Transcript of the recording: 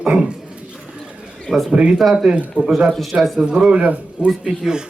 Вас привітати, побажати щастя, здоров'я, успіхів.